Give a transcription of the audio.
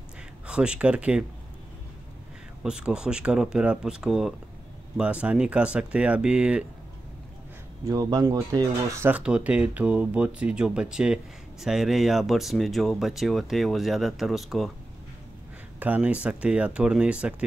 खुश्क करके उसको खुश्क करो, फिर आप उसको बआसानी खा सकते हैं। अभी जो भंग होते हैं वो सख्त होते हैं, तो बहुत सी जो बच्चे सायरे या बर्ड्स में जो बच्चे होते हैं वो ज़्यादातर उसको खा नहीं सकते या तोड़ नहीं सकते।